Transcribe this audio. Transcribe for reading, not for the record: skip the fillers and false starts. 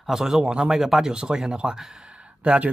啊，所以说网上卖个80、90块钱的话，大家觉得。